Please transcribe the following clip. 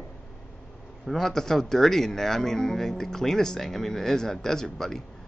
We don't have to throw dirty in there. I mean, it ain't the cleanest thing. I mean, it isn't a desert, buddy.